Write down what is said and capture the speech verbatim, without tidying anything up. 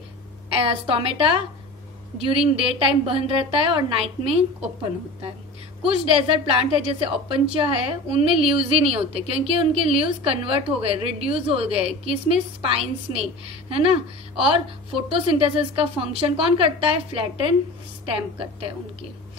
Stomata during day time बंद रहता है और नाइट में ओपन होता है। कुछ डेजर्ट प्लांट है जैसे ओपंचिया है, उनमें लीव्स ही नहीं होते क्योंकि उनके लीव्स कन्वर्ट हो गए, रिड्यूस हो गए, किसमें, स्पाइंस में, है ना। और फोटोसिंथेसिस का फंक्शन कौन करता है, फ्लैटन स्टेम करते हैं उनके।